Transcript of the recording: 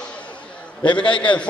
Even kijken.